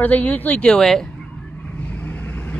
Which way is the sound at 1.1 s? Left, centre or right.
Left.